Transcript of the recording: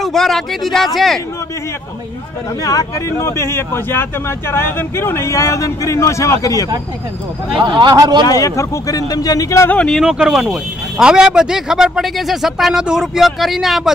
ઉભા રાખી દીધા છે. તમે આ કરીને નો બેહી શકો. જે આ તમે અત્યારે આયોજન કર્યું ને એ આયોજન કરીને નો સેવા કરી શકો. એક હરખું કરીને તમે જે નીકળ્યા છો ને એ નો કરવાનું હોય. હવે બધી ખબર પડી ગઈ છે, સત્તાનો દુરુપયોગ કરીને આ.